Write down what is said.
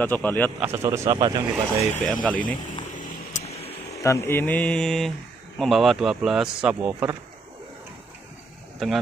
Kita coba lihat aksesoris apa aja yang dipakai BM kali ini. Dan ini membawa 12 subwoofer dengan